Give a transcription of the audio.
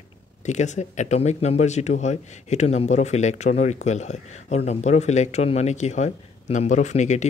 ঠিক আছে। Atomic number যিটো হয়, সেইটো নাম্বাৰ অফ ইলেক্ট্ৰনৰ ইকুৱেল হয়। আৰু number of electron মানে কি হয়? Number of negative.